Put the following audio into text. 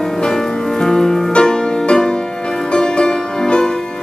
(no speech)